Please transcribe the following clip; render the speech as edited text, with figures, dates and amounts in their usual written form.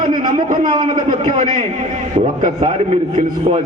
నమ్ముకున్నామన్నది ముఖ్యమని ఒక్కసారి మీరు తెలుసుకోవాల్సి.